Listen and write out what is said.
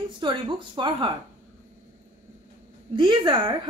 Storybooks for her. These are